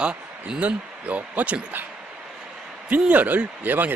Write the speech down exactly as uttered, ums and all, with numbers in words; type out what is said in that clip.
있는 요 꽃입니다. 빈혈을 예방해.